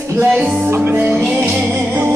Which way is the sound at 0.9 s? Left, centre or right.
Right.